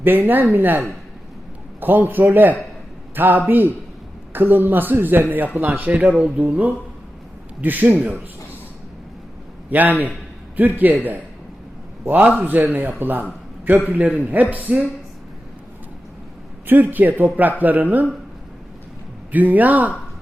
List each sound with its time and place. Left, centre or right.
0.0 s a man's voice: right
5.9 s a man's voice: right
9.6 s a man's voice: right
12.0 s a man's voice: right
16.6 s a man's voice: right
19.3 s speech: right